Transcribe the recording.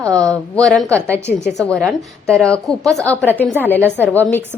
वरण करतायत, चिंचेचं वरण. तर खूपच अप्रतिम झालेलं सर्व मिक्स.